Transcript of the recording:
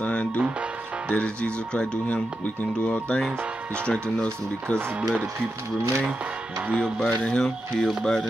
Son do. That is Jesus Christ do him, we can do all things. He strengthened us, and because of the blood, the people remain. If we abide in him, he abide.